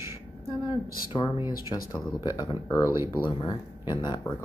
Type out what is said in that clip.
And our Stormy is just a little bit of an early bloomer in that regard.